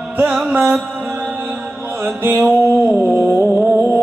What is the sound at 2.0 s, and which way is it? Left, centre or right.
Mantra, right.